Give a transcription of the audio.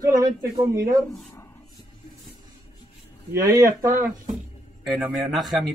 Solamente con mirar. Y ahí está. En homenaje a mi